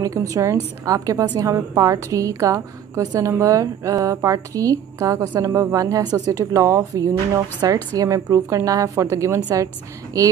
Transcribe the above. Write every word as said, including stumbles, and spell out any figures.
वालेकुम स्टूडेंट्स, आपके पास यहाँ पे पार्ट थ्री का question number part three का question number one है, associative law of union of sets। ये हमें प्रूव करना है for the given sets A।